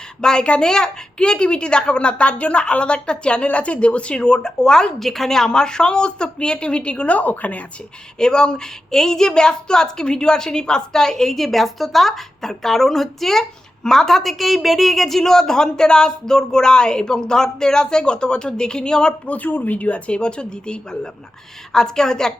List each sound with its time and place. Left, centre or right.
0.2 s a woman's voice: centre; by 7.6 s left
8.2 s a woman's voice: centre
19.2 s a woman's voice: left; by 22.3 s centre